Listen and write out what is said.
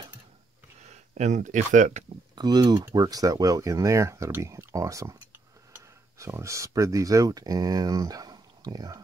And if that glue works that well in there, that'll be awesome. So I'll just spread these out, and yeah.